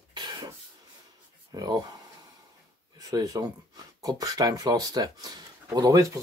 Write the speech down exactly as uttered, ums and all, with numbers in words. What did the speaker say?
Ja, wie soll ich sagen, Kopfsteinpflaster. Aber da habe ich jetzt